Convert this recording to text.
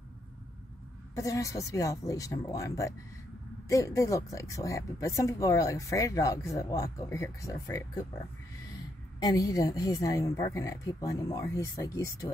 But they're not supposed to be off leash, number one. But they look like so happy. But some people are like afraid of dogs that walk over here because they're afraid of Cooper. And he's not even barking at people anymore. He's like used to it.